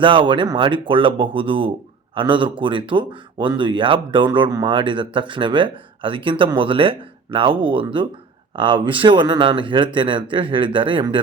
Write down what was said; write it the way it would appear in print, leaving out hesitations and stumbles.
ಬದಲಾವಣೆ ಮಾಡಿಕೊಳ್ಳಬಹುದು ಅನ್ನೋದ್ರ ಕುರಿತು ಒಂದು ಆ್ಯಪ್ ಡೌನ್ಲೋಡ್ ಮಾಡಿದ ತಕ್ಷಣವೇ, ಅದಕ್ಕಿಂತ ಮೊದಲೇ ನಾವು ಒಂದು ಆ ವಿಷಯವನ್ನು ನಾನು ಹೇಳ್ತೇನೆ ಅಂತೇಳಿ ಹೇಳಿದ್ದಾರೆ MD.